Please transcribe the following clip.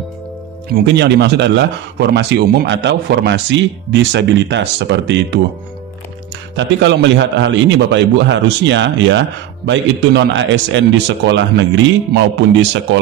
Mungkin yang dimaksud adalah formasi umum atau formasi disabilitas seperti itu. Tapi kalau melihat hal ini Bapak Ibu, harusnya ya, baik itu non ASN di sekolah negeri maupun di sekolah